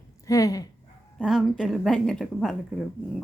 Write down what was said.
হ্যাঁ হ্যাঁ। তা আমি তাহলে বাইঙ্গাটাকে ভালো করে।